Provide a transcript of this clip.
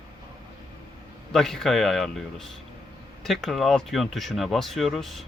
Dakikayı ayarlıyoruz. Tekrar alt yön tuşuna basıyoruz.